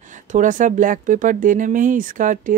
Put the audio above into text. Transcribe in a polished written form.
थोड़ा सा black pepper देने में ही इसका टेस्ट।